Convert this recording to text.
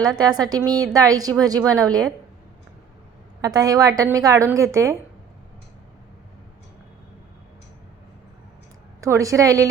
त्यासाठी मी डाळीची भजी बनवली आहेत. आता हे वाटण मी काढून घेते. थोडीशी राहिलेली.